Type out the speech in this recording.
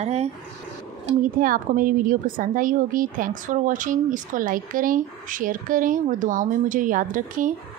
है। उम्मीद है आपको मेरी वीडियो पसंद आई होगी। Thanks for watching. इसको लाइक करें, शेयर करें और दुआओं में मुझे याद रखें।